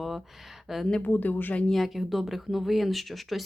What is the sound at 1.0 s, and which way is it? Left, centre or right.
Speech, left.